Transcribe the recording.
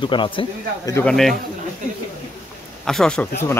দোকান আছে, এই দোকানে আসো আসো, কিছু না।